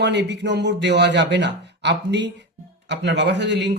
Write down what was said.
Epic নম্বর দেওয়া যাবে না। আপনি আপনার বাবার সাথে লিঙ্ক।